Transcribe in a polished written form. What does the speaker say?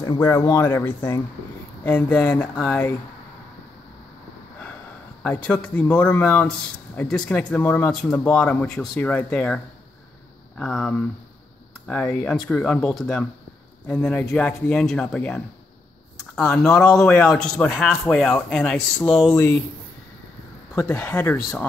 And where I wanted everything. And then I took the motor mounts, I disconnected the motor mounts from the bottom, which you'll see right there. I unscrewed, unbolted them, and then I jacked the engine up again. Not all the way out, just about halfway out, and I slowly put the headers on.